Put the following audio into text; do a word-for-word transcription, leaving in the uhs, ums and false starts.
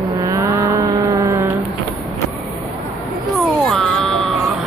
Ah. Oh, wow.